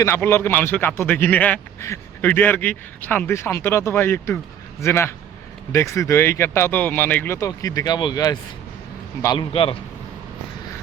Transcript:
না পড়লে আর কি মানুষের কাজ তো দেখি না, ওইটা আর কি শান্তি সান্ত্বনা তো ভাই একটু যে না দেখছি তো এই কারটা তো মানে এগুলো তো কি দেখাবো গাইস, বালুর কার।